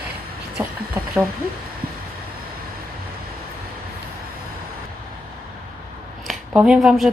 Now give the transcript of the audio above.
I co on tak robi? Powiem Wam, że